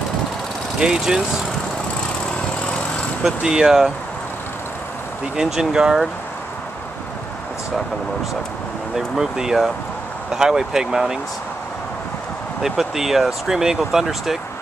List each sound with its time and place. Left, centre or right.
0.7 s speech: centre
2.6 s vehicle: centre
3.3 s speech: centre
5.3 s speech: centre
8.9 s speech: centre
12.6 s speech: centre